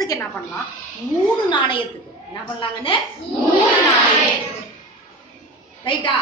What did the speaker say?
என்ன பண்ணலாம்? 3 நாணயத்துக்கு என்ன பண்ணலாங்கன்னு 3 நாணயத்துக்கு. ரைட்டா?